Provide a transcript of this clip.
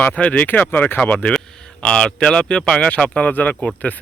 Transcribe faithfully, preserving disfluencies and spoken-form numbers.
মাথায় রেখে আপনারা খাবার দেবেন। আর তেলাপিয়া পাঙাশ আপনারা যারা করতেছেন।